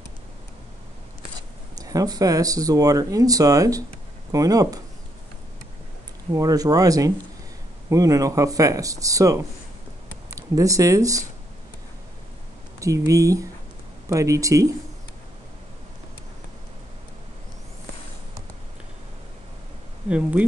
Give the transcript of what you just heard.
How fast is the water inside going up? The water's rising. We want to know how fast. So this is dV by dt. And we